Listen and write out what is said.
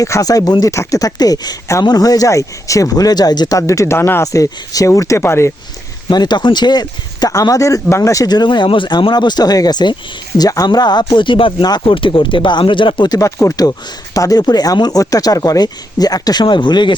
খাঁচায় বন্দি থাকতে থাকতে এমন হয়ে যায়, সে ভুলে যায় যে তার দুটি ডানা আছে, সে উড়তে পারে। মানে তখন সে, তা আমাদের বাংলাদেশের জনগণ এমন এমন অবস্থা হয়ে গেছে যে আমরা প্রতিবাদ না করতে করতে বা আমরা যারা প্রতিবাদ করতো তাদের উপরে এমন অত্যাচার করে যে একটা সময় ভুলে গেছে।